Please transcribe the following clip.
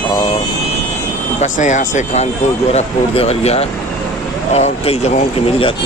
और बसें यहाँ से कानपुर, गोरखपुर, देवरिया और कई जगहों की मिल जाती।